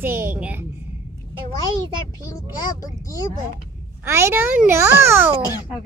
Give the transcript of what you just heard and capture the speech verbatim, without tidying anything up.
And why is there pink up? I don't know.